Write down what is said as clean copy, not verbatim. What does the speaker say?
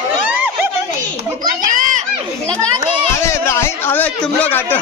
अरे इब्राहिम, अबे तुम लोग हटो।